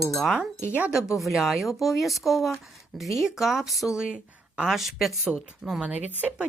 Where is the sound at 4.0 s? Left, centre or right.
Centre.